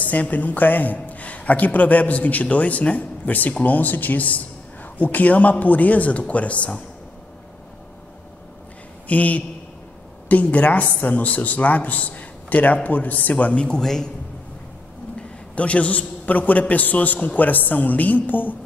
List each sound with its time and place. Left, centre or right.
0.0 s a man's voice: left
9.0 s a man's voice: left
13.7 s a man's voice: centre
15.5 s a man's voice: left